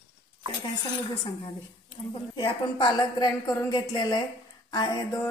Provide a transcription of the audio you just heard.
काय सांगू ते सांगा आधी. हे आपण पालक ग्राइंड करून घेतलेलं आहे.